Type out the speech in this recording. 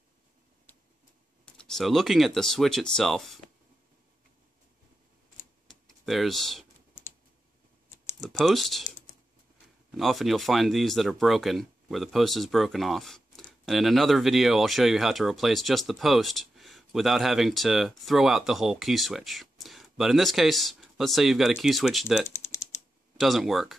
So looking at the switch itself, there's the post, and often you'll find these that are broken, where the post is broken off. And in another video I'll show you how to replace just the post without having to throw out the whole key switch. But in this case, let's say you've got a key switch that doesn't work.